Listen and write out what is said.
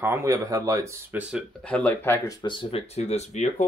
We have a headlight package specific to this vehicle.